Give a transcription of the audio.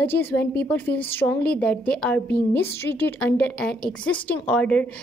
Emerges when people feel strongly that they are being mistreated under an existing order.